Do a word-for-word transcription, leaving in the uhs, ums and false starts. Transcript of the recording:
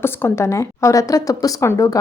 ತಪ್ಪಿಸ್ಕೊಂತಾನೆ. ಅವ್ರ ಹತ್ರ ತಪ್ಪಿಸ್ಕೊಂಡು.